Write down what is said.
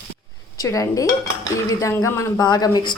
చూడండి, ఈ విధంగా మనం బాగా మిక్స్.